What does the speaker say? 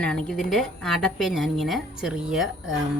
ആണെങ്കിൽ ഇതിന്റെ അടപ്പേ ഞാനിങ്ങനെ ചെറിയ